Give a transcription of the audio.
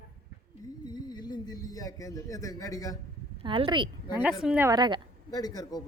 ಇಲ್ಲಿಂದ ಇಲ್ಲಿ ಯಾಕೆ ಅಂದ್ರೆ ಎಂತ ಗಾಡಿಗ? ಅಲ್ರಿ, ಹಂಗ ಸುಮ್ಮನೆ ಹೊರಗ. ಗಾಡಿ ಕರ್ಕೊ.